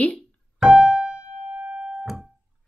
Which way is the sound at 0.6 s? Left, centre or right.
Centre.